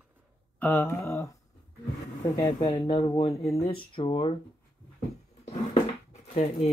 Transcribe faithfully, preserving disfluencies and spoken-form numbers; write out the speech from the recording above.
Uh, I think I've got another one in this drawer that is.